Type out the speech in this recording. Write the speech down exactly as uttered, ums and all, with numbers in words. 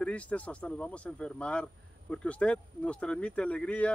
Tristes, hasta nos vamos a enfermar, porque usted nos transmite alegría.